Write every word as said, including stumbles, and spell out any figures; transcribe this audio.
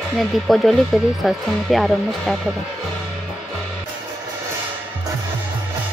ଦୀପ ଜଳି କରି ସତ୍ସଙ୍ଗ ବି ଆରମ୍ଭ ଷ୍ଟାର୍ଟ ହେବା।